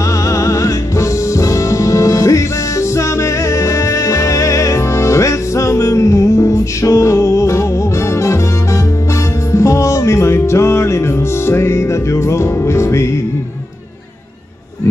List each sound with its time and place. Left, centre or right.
0.3 s music: left
9.5 s music: left